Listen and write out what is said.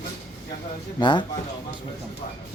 Na?